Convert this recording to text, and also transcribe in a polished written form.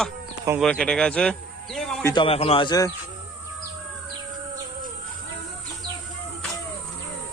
Phone করে কেটে গেছে। প্রীতম এখনো আছে।